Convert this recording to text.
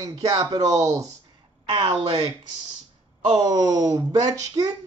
Capitals, Alex Ovechkin.